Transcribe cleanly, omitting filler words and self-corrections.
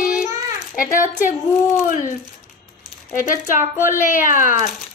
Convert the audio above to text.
এটা হচ্ছে গুল, এটা চকোলেয়ার।